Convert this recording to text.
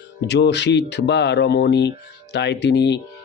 যোষিত বা রমণী। তাই তিনি